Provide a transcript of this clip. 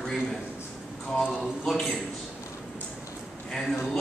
Agreement called the Look-ins. And the